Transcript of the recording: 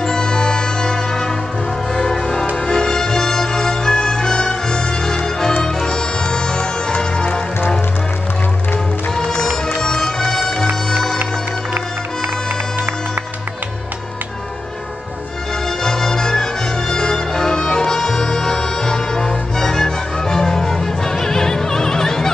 (no speech)